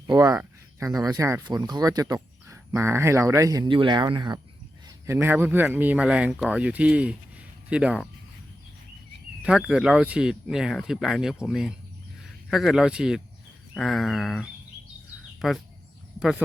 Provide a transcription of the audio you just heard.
เพราะว่าทางธรรมชาติฝนเขาก็จะตกมาให้เราได้เห็นอยู่แล้วนะครับ เห็นไหมครับเพื่อนๆมีแมลงเกาะอยู่ที่ดอก ถ้าเกิดเราฉีดเนี่ยที่ปลายนิ้วผมเอง ถ้าเกิดเราฉีด ผส